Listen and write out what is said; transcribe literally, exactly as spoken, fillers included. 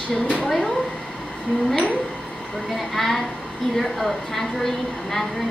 Chili oil, cumin. We're gonna add either a tangerine, a mandarin,